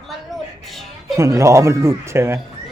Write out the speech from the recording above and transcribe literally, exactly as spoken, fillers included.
มันหลุด ล้อมันหลุดใช่ไหม